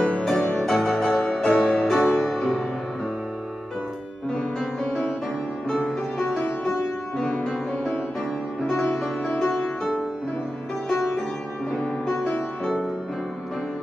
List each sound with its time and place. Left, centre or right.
0.0 s music: centre
0.7 s music: centre
1.2 s music: centre
1.5 s music: centre
5.7 s music: centre
7.2 s music: centre
9.4 s music: centre